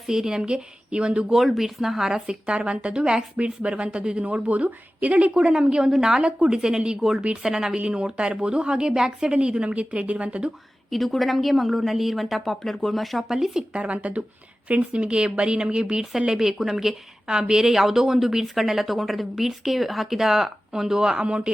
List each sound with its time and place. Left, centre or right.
0.1 s a woman's voice: centre
1.3 s a woman's voice: centre; by 10.5 s right
10.9 s a woman's voice: centre
13.6 s a woman's voice: right
21.2 s a woman's voice: centre